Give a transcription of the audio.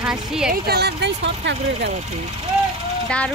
হাসি এই কালারটাই সব ঠাকুরের দেওয়াতে। দারুণ।